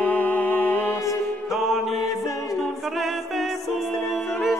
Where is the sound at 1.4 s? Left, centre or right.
Centre.